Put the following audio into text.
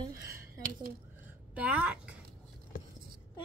Now we go back.